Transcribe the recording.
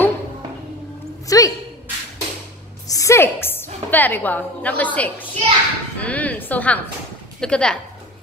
3, 6. Very well. Number 6. So hung. Look at that.